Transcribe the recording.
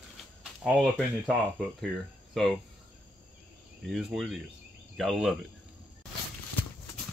All up in the top up here. So it is what it is. Gotta love it.